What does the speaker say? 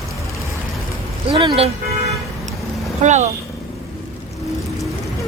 എങ്ങനുണ്ട്? കൊള്ളാവോ?